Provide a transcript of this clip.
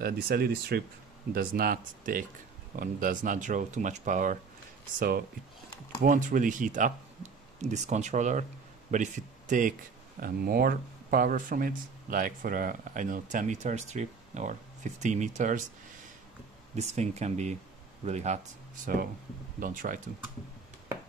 This LED strip does not take or does not draw too much power, so it won't really heat up this controller. But if you take more power from it, like for a, I don't know, 10-meter strip or 50 meters, this thing can be really hot, so don't try to.